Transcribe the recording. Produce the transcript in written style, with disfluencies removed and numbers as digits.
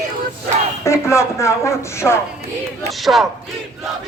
বিপ্লব না উৎসব, সব।